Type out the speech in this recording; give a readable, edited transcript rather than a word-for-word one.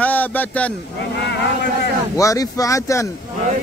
Mahabatan wa rif'atan.